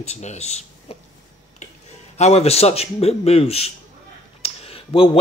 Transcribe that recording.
However, such moves were